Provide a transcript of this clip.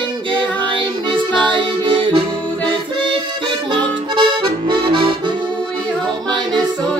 Geheimnis gleich, wie du das richtig machst. Du, ich hab meine Sorgen.